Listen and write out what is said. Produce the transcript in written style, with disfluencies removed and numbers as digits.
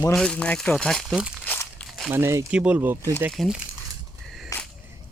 মনে হয় না একটাও থাকতো, মানে কি বলবো, আপনি দেখেন।